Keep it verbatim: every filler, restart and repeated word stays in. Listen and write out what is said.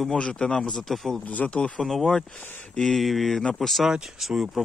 Ви можете нам зателефонувати і написати свою.